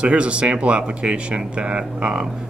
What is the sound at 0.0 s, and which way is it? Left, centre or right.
Speech, right.